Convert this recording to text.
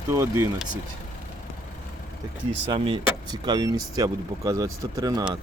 111. Такі самі цікаві місця буду показувати. 113.